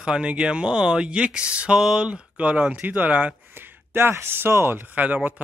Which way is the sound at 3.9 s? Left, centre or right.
Right.